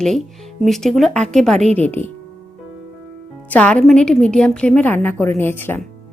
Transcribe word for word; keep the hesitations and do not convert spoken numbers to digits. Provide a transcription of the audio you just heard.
মিষ্টিগুলো একেবারেই রেডি। চার মিনিট মিডিয়াম ফ্লেমে রান্না করে নিয়েছিলাম।